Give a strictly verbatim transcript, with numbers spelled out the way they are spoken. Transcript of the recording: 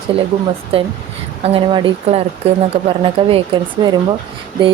ചില ഗുമസ്തൻ, അംഗനവാടി ക്ലർക്ക് എന്നൊക്കെ പറഞ്ഞൊക്കെ വേക്കൻസി വരുമ്പോൾ.